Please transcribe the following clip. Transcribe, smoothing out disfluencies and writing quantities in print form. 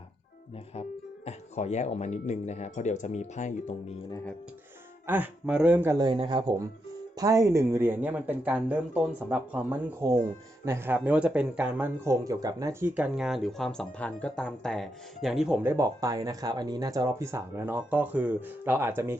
นะครับอ่ะขอแยกออกมานิดนึงนะฮะเพราะเดี๋ยวจะมีไพ่อยู่ตรงนี้นะครับ อ่ะมาเริ่มกันเลยนะครับผมไพ่หนึ่งเหรียญเนี่ยมันเป็นการเริ่มต้นสำหรับความมั่นคงนะครับไม่ว่าจะเป็นการมั่นคงเกี่ยวกับหน้าที่การงานหรือความสัมพันธ์ก็ตามแต่อย่างที่ผมได้บอกไปนะครับอันนี้น่าจะรอบที่3แล้วเนาะก็คือเราอาจจะมี